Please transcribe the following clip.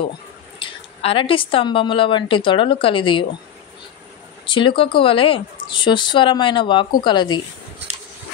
అరటి స్తంభముల వంటి తొడలు కలిదియు చిలుకకు వలె సుస్వరమైన వాక్కు కలది.